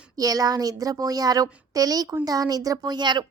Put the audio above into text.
ఎలా నిద్రపోయారో తెలియకుండా నిద్రపోయారు.